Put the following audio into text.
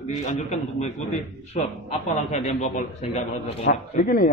Dianjurkan untuk mengikuti swab. Apa langkah yang diambil Bapak sehingga Begini.